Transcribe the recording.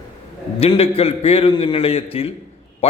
திண்டுக்கல் பேருந்து நிலையத்தில்.